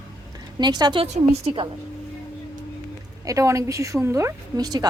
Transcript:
Next আছে হচ্ছে মিষ্টি কালার, এটা অনেক বেশি সুন্দর মিষ্টি কালার।